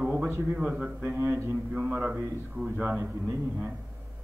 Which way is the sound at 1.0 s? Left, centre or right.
Right.